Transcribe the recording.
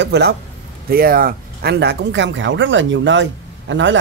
Vlog. Thì anh đã cũng tham khảo rất là nhiều nơi. Anh nói là.